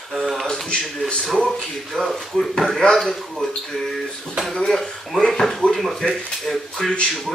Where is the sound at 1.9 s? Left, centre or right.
Centre.